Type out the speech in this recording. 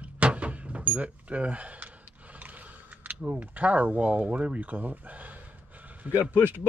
That little tire wall, whatever you call it. You got to push the